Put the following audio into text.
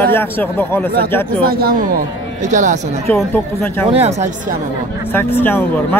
Yaxshi, xudo xolasa, gap yo'q. 9dan kami bor ikkalasini. Ikkovini 9dan kami. Buni ham 8 kami bor. 8 kami bor.